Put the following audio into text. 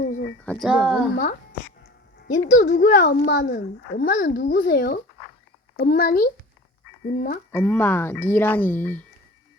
가자. 뭐야, 엄마? 얜 또 누구야, 엄마는? 엄마는 누구세요? 엄마니? 엄마? 엄마, 니라니.